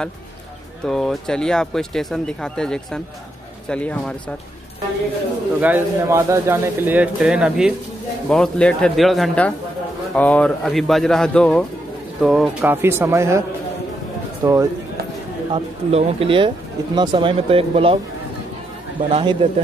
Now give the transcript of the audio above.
तो चलिए आपको स्टेशन दिखाते हैं जंक्शन, चलिए हमारे साथ। तो गाइस नवादा जाने के लिए ट्रेन अभी बहुत लेट है, 1.5 घंटा, और अभी बज रहा है 2, तो काफ़ी समय है। तो आप लोगों के लिए इतना समय में तो एक ब्लॉग बना ही देते हैं।